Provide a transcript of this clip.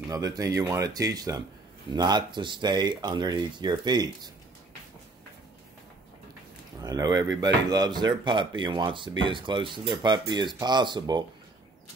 Another thing you want to teach them, not to stay underneath your feet. I know everybody loves their puppy and wants to be as close to their puppy as possible.